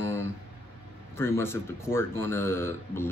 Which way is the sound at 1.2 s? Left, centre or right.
Centre.